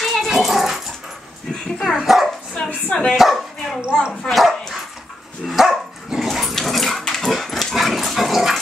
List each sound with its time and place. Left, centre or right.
0.0 s dog: centre
1.5 s dog: centre
2.0 s speech: centre
2.5 s a woman's voice: centre
3.2 s speech: centre
4.1 s a woman's voice: centre
4.4 s dog: centre
6.5 s dog: centre